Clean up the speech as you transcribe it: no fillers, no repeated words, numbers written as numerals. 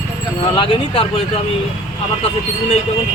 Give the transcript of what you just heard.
লাগেনি। তারপরে তো আমি আমার কাছে কিছু নেই তখন।